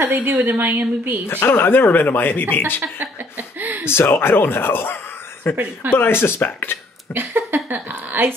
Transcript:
How they do it in Miami Beach. I don't know. I've never been to Miami Beach, so I don't know. It's pretty funny. But I suspect. I